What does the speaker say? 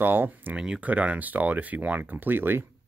I mean, you could uninstall it if you wanted completely.